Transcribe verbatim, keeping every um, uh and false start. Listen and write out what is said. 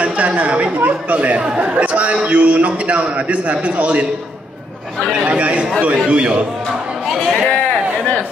Chan ah, very difficult leh. This one you knock it down. Ah. This happens all in. And the guys go and do your. N S.